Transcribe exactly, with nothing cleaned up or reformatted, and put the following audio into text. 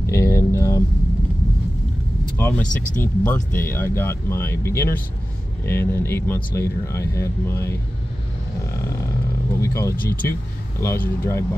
And um, on my sixteenth birthday, I got my beginners, and then eight months later, I had my uh, what we call a G two. Allows you to drive by.